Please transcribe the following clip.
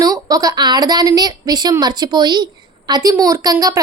ఒక ఆడదానినే విషయం మర్చిపోయి అతి మూర్ఖంగా.